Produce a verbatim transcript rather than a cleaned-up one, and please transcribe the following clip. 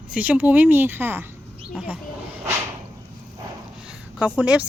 สีชมพูไม่มีค่ะนะคะ ขอบคุณ FC.